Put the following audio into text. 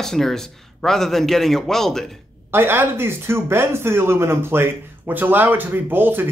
Fasteners rather than getting it welded. I added these two bends to the aluminum plate, which allow it to be bolted